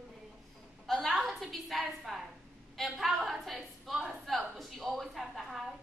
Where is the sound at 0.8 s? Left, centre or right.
Centre.